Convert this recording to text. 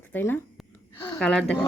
তাই না? কালার দেখা।